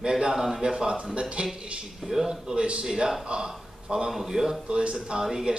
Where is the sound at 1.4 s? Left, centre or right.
Right.